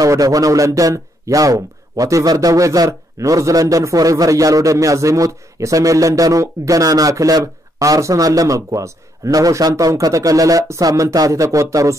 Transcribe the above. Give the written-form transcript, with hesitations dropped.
ወደ ሆነው ለንደን፣ ያውም "Whatever the weather, North London forever" እያለ ወደሚያዜሙት የሰሜን ለንደኑ ገናና ክለብ አርሰናል ለመጓዝ እነሆ ሻንጣውን ከጠቀለለ ሳምንታት የተቆጠሩ።